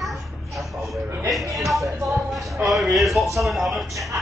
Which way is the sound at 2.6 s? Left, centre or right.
Centre.